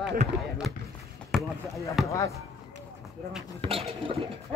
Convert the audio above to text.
Awas.